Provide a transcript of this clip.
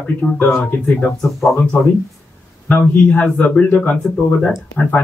Aptitude, can say in terms of problem solving. Now he has built a concept over that and finally.